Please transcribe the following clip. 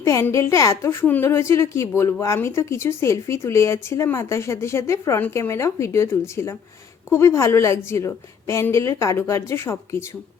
প্যান্ডেলটা এত সুন্দর হয়েছিল কি বলবো। আমি তো কিছু সেলফি তুলে যাচ্ছিলাম আর তার সাথে সাথে ফ্রন্ট ক্যামেরাও ভিডিও তুলছিলাম। খুবই ভালো লাগছিল প্যান্ডেলের কারুকার্য সব কিছু।